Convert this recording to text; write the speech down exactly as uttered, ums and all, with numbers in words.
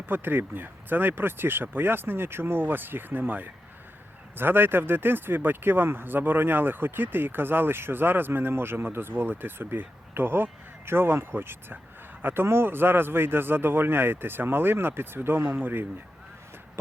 Потрібні. Це найпростіше пояснення, чому у вас їх немає. Згадайте, в дитинстві батьки вам забороняли хотіти і казали, що зараз ми не можемо дозволити собі того, чого вам хочеться. А тому зараз ви й задовольняєтеся малим на підсвідомому рівні.